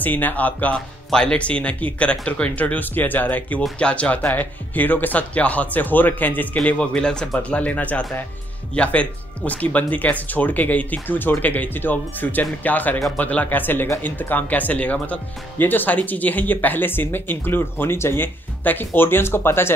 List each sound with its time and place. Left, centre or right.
0.0 s speech: left
0.7 s speech: centre; by 19.7 s left